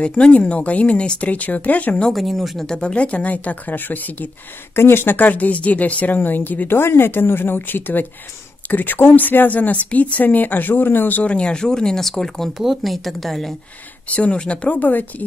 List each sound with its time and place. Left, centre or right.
0.2 s speech: left
2.1 s a woman's voice: centre
2.7 s speech: centre; by 4.3 s left
4.7 s speech: left
6.8 s a woman's voice: left
11.2 s a woman's voice: left; by 13.5 s centre
14.0 s speech: left